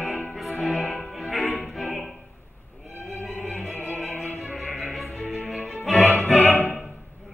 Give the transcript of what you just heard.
Questo contento.